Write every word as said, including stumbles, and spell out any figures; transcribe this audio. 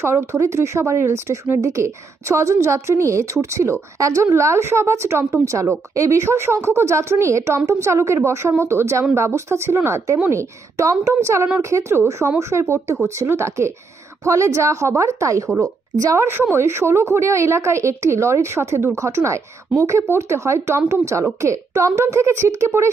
সড়ক ধরে ত্রিশাবাড়ি রেল স্টেশনের দিকে ছজন যাত্রী নিয়ে ছুটছিল একজন লাল সাবাজ টমটম চালক। এই বিশাল সংখ্যক যাত্রী নিয়ে টমটম চালকের বসার মতো যেমন ব্যবস্থা ছিল না, তেমনি টমটম চালানোর ক্ষেত্রেও সমস্যায় পড়তে হচ্ছিল তাকে। ফলে যা হবার তাই হলো। যাওয়ার সময় ষোলো ঘড়িয়া এলাকায় একটি লরির সাথে দুর্ঘটনায় মুখে পড়তে হয় টমটম চালককে। টমটম থেকে ছিটকে পড়ে।